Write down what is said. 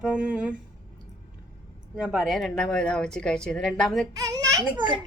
അപ്പം ഞാൻ പറയാം, രണ്ടാമത് വെച്ച് കഴിച്ചത്. രണ്ടാമത്.